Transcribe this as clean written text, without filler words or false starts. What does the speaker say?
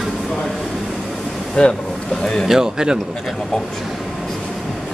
Hedelmäcocktail. Joo, hedelmäcocktail. Hedelmäboksi.